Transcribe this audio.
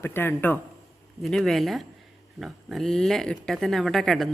കാർപ്പറ്റാണ് കേട്ടോ. ഇതിന് വില ഉണ്ടോ, നല്ല ഇട്ടാൽ തന്നെ അവിടെ കിടന്നു.